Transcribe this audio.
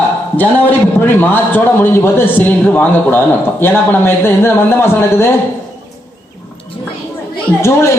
ஜனவரி, பிப்ரவரி, மார்ச்சோட முடிஞ்சு போது சிலிண்டர் வாங்கக்கூடாதுன்னு அர்த்தம். ஏன்னா இப்ப நம்ம எந்த மாசம் நடக்குது? ஜூலை.